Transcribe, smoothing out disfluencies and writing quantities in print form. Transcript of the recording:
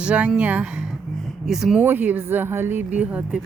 Бажання і змоги взагалі бігати.